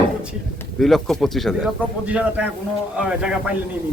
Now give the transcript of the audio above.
2,25,000। 2,25,000 টাকা কোনো জায়গা পাইলে নিয়ে।